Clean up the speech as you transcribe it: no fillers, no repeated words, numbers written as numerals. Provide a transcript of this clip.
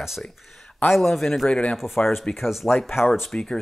I love integrated amplifiers because, like powered speakers,